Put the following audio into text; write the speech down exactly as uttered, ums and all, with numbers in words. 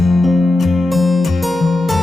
(no speech)